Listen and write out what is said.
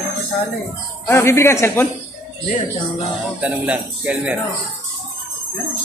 Ano, bibili ka ng cellphone? Hindi, nagtanong lang ako. Tanong lang, Kelmer.